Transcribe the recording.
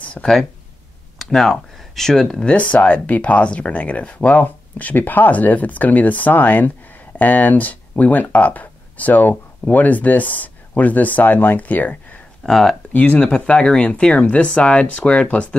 Okay? Now, should this side be positive or negative? Well, it should be positive. It's going to be the sine, and we went up. So what is this side length here? Using the Pythagorean theorem, this side squared plus this